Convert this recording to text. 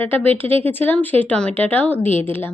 বেটে রেখেছিলাম সেই টমেটোটাও দিয়ে দিলাম।